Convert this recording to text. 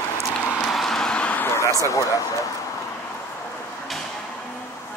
Går det, så går det.